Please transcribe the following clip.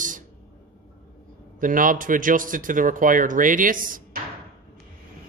The knob to adjust it to the required radius.